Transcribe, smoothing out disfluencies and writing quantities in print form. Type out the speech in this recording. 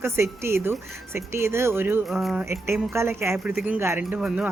ഒക്കെ സെറ്റ് ചെയ്ത് ഒരു 8:45 ആയപ്പോഴത്തേക്കും കറണ്ട് വന്നു.